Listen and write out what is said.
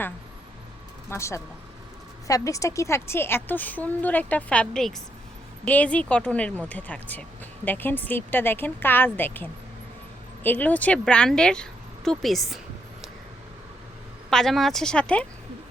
মাশাআল্লাহ। ফ্যাব্রিক্সটা কি থাকছে? এত সুন্দর একটা ফ্যাব্রিক্স, গ্লেজি কটনের মধ্যে থাকছে। দেখেন স্লিপটা দেখেন, কাজ দেখেন। এগুলো হচ্ছে ব্র্যান্ডের টু পিস, পাজামা আছে সাথে।